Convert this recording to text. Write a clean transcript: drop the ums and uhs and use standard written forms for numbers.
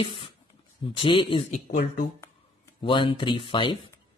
If j is equal to 135.